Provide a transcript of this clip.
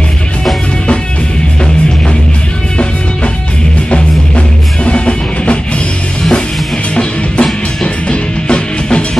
(no speech)